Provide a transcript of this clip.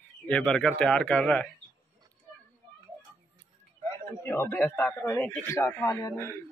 ये बर्गर तैयार कर रहा है। टिकटॉक वाले।